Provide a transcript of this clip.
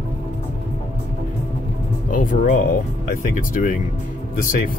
Overall, I think it's doing the safe